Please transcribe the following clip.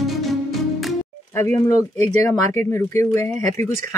अभी हम लोग एक जगह मार्केट में रुके हुए हैं। हैप्पी कुछ।